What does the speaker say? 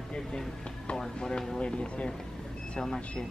Here, Jim, or whatever the lady is here. Sell my shit.